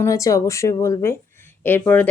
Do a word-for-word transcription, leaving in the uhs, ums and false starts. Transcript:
হয়েছে অবশ্যই বলবে। এরপরে।